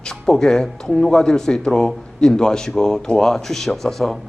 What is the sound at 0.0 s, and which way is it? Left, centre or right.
A man's voice, centre.